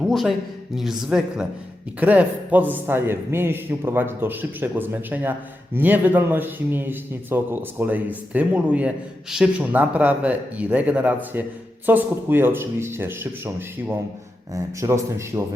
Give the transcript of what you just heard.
Dłużej niż zwykle i krew pozostaje w mięśniu, prowadzi do szybszego zmęczenia, niewydolności mięśni, co z kolei stymuluje szybszą naprawę i regenerację, co skutkuje oczywiście szybszą siłą, przyrostem siłowym.